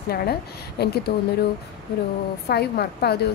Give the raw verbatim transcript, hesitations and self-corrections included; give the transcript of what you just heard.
ആണ്. എനിക്ക് തോന്നുന്നൊരു ഒരു ഫൈവ് മാർക്ക്, പകുതി.